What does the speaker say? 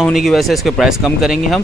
होने की वजह से इसके प्राइस कम करेंगे हम।